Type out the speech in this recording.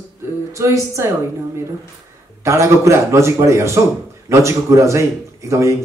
चोइस चाहिँ होइन मेरो। टाढाको कुरा नजिकबाट हेर्छौँ, नजिकको कुरा चाहिँ एकदमै।